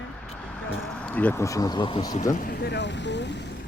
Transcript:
I jak on się nazywa ten student? Wyrobu.